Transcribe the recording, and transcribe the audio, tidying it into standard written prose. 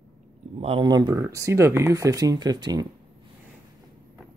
Model number CW1515.